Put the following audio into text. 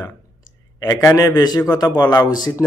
এখানে বেশি কথা বলা উচিত না।